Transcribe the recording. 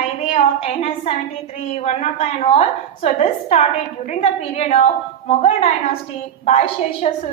Highway of NH 73, 105 and all. So this started during the period of Mughal dynasty by Sher Shah.